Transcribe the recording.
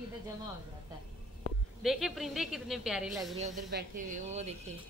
इधर जमा हो जाता है। देखिए परिंदे कितने प्यारे लग रहे हैं उधर बैठे हुए, वो देखिए।